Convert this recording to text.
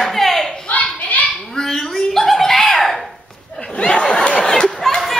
Birthday! 1 minute? Really? Look over there!